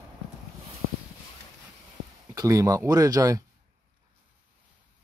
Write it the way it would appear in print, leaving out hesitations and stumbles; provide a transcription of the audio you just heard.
Klima uređaj.